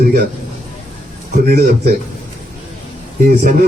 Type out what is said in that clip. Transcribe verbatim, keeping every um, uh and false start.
తిరిగా, కొన్నిళ్ళు తప్పితే ఈ సభ.